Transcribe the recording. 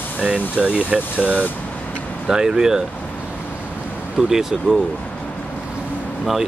And he had diarrhea 2 days ago. Now.